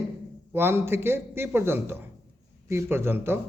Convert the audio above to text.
One থেকে P পর্যন্ত, P পর্যন্ত।